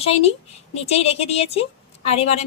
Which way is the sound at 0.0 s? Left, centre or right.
Centre.